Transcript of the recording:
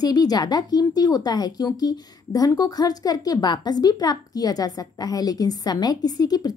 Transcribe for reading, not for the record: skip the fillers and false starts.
से भी ज़्यादा कीमती होता है, क्योंकि धन को खर्च करके वापस भी प्राप्त किया जा सकता है, लेकिन समय किसी की।